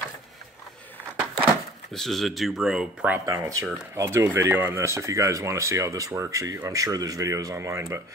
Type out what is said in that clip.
This is a Dubro prop balancer. I'll do a video on this if you guys want to see how this works. I'm sure there's videos online, but